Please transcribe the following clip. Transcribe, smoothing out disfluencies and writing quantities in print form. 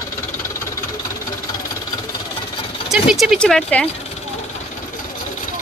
चल पीछे पीछे बैठते हैं।